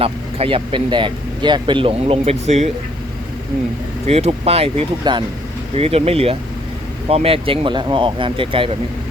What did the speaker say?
บขยับเป็นแดก แยกเป็นหลงลงเป็นซื้อ ซื้อทุกป้ายซื้อทุกดันซื้อจนไม่เหลือ พ่อแม่เจ๊งหมดแล้วมาออกงานไกลๆแบบนี้